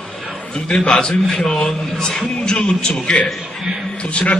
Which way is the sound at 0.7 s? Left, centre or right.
Centre.